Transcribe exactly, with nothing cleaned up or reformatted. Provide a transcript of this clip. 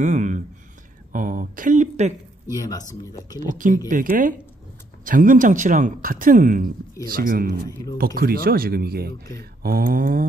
어, 켈리백 예, 맞습니다. 버킨백의 잠금 장치랑 같은 예, 지금 맞습니다. 이렇게 해서 버클이죠, 지금 이게. 이렇게. 어.